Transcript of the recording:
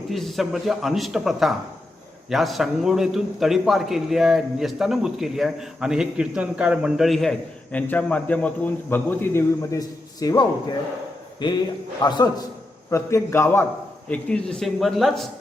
31 डिसेंबरची अनिष्ट प्रथा या सांगोडेतून तडीपार केली आहे, नेस्तानाबूत केली आहे. आणि हे कीर्तनकार मंडळी आहेत, यांच्या माध्यमातून भगवती देवीमध्ये सेवा होते आहे. हे असंच प्रत्येक गावात 31 डिसेंबरलाच.